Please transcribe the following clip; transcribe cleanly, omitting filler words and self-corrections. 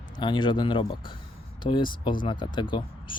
Ani żaden robak. To jest oznaka tego, że